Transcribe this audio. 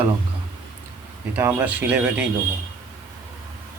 লঙ্কা, এটা আমরা শিলে বেটেই দেবো।